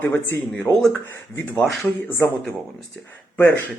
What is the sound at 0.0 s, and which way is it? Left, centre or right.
Speech, left.